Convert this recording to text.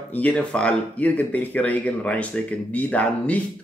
In jedem Fall irgendwelche Regeln reinstecken, die dann nicht